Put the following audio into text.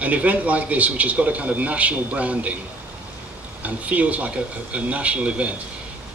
An event like this, which has got a kind of national branding and feels like a national event,